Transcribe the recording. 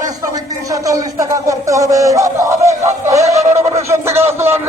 শ্রমিক 340 টাকা করতে হবে। এই গণডেপুটেশন থেকে আন্দোলন।